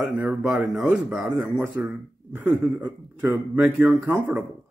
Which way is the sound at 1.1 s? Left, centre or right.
Centre.